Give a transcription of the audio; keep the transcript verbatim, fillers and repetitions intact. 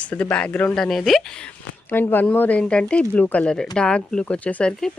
వస్తుంది బ్యాక్గ్రౌండ్ అనేది. And one more ఏంటంటే blue colour, dark బ్లూకి వచ్చేసరికి.